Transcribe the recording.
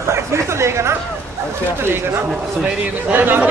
तस्वीर तो लेगा ना, तस्वीर तो लेगा ना।